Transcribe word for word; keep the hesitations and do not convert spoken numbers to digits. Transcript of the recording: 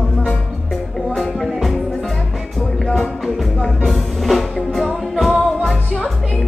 Boy, gonna myself, put down the gun. Don't know what you're thinking.